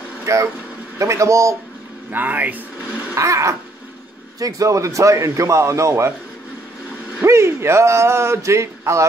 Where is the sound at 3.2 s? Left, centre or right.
Right.